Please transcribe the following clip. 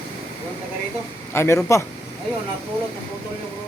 Yung taga rito. Ay, meron pa. Ayun, napulot, naputol yung.